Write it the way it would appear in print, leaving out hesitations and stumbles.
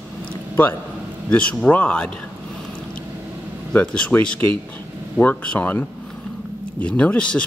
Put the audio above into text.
But this rod that this wastegate works on, you notice this